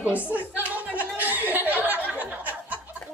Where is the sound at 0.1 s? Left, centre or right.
Centre.